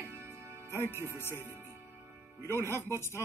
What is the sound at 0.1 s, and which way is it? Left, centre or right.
Music, right.